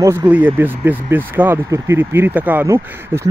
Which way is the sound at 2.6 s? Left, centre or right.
Right.